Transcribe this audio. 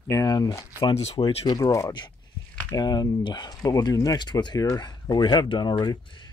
and finds its way to a garage. And what we'll do next with here, or we have done already,